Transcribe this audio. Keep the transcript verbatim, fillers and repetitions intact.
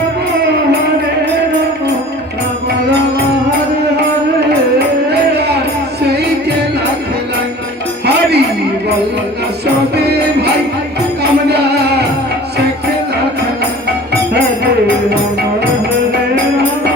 Hare Ram Ram Ram Hare Hare. সেই খেলা খেলাই হরি বল না সবে ভাই, আমরা সে খেলা খেলাই। Hare Ram Hare Ram.